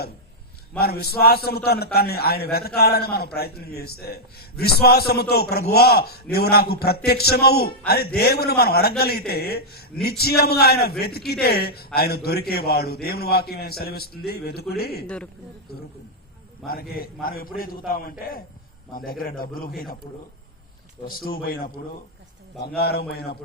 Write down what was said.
మనం విశ్వాసముతో తన్ని ఆయన వెతకాలని మనం ప్రయత్నం చేస్తే, విశ్వాసముతో ప్రభువా నీవు నాకు ప్రత్యక్షమవు అని దేవుని మనం అడగలిగితే, నిశ్చయముగా ఆయన వెతికితే ఆయన దొరికేవాడు. దేవుని వాక్యం ఏం సెలవిస్తుంది? వెతుకుడి దొరుకును. మనం ఎప్పుడు వెతుకుతామంటే మన దగ్గర డబ్బులు పోయినప్పుడు, వస్తువు పోయినప్పుడు, బంగారం పోయినప్పుడు.